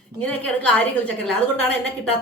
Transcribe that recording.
ഇങ്ങനെയൊക്കെയാണ് കാര്യങ്ങൾ ചക്കരല്ല. അതുകൊണ്ടാണ് എന്നെ കിട്ടാത്ത.